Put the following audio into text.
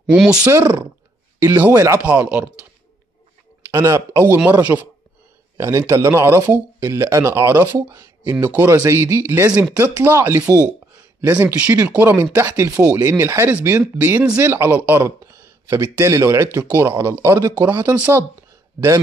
ومصر اللي هو يلعبها على الأرض. أنا أول مرة اشوفها. يعني انت اللي أنا أعرفه ان كرة زي دي لازم تطلع لفوق، لازم تشيل الكرة من تحت لفوق، لأن الحارس بينزل على الأرض، فبالتالي لو لعبت الكرة على الأرض الكرة هتنصد. ده.